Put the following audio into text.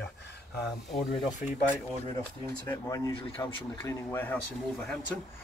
Order it off eBay, order it off the internet. Mine usually comes from the cleaning warehouse in Wolverhampton.